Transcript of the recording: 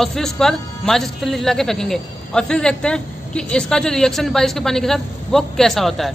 और फिर उसके बाद माचिस की तीली जला के फेंकेंगे और फिर देखते हैं कि इसका जो रिएक्शन बारिश के पानी के साथ वो कैसा होता है।